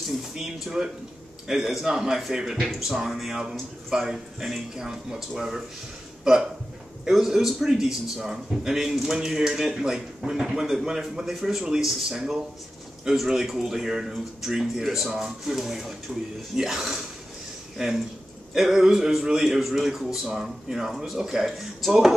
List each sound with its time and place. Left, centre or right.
0.0 s a man's voice: centre
16.1 s speech: centre
16.5 s a man's voice: centre